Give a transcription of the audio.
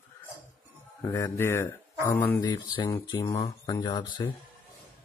वैद्य अमनदीप सिंह चीमा पंजाब से।